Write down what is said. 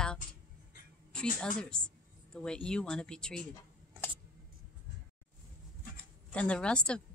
Out. Treat others the way you want to be treated. Then the rest of